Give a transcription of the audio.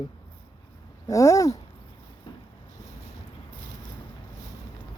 Huh?